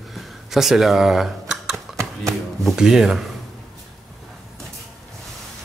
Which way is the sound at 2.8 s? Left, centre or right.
Centre.